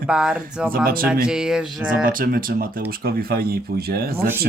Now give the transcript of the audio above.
Bardzo mam nadzieję, że... Zobaczymy, czy Mateuszkowi fajniej pójdzie. Z lepszym